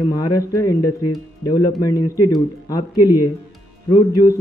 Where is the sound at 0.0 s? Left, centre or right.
Centre.